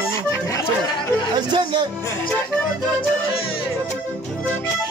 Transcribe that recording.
El Chene.